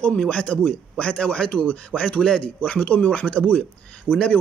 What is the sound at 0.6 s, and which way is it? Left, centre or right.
Speech, left.